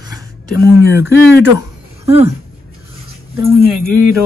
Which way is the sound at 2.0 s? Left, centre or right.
Centre.